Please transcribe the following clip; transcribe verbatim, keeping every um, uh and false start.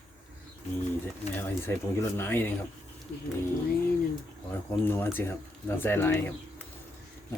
นี่แม่เอาใส่ผงชูรสน้อยนึงครับ น้อยหนึ่ง ขอความนัวสิครับต้องใส่หลายครับ